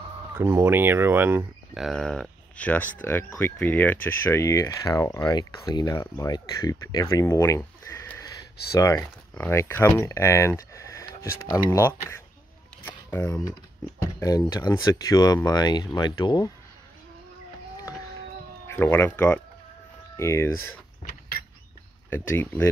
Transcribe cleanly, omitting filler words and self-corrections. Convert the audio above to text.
Good morning everyone. Just a quick video to show you how I clean up my coop every morning. So I come and just unlock and unsecure my door, and what I've got is a deep litter.